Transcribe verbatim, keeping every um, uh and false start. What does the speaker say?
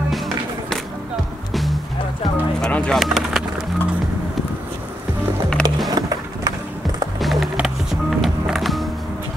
If I don't drop it.